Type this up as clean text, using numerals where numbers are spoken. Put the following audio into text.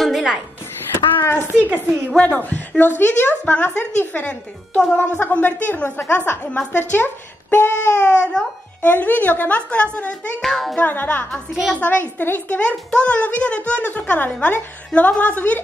De like. Así que sí, bueno, los vídeos van a ser diferentes. Todo vamos a convertir nuestra casa en MasterChef, pero el vídeo que más corazones tenga ganará. Así que ya sabéis, tenéis que ver todos los vídeos de todos nuestros canales, ¿vale? Lo vamos a subir.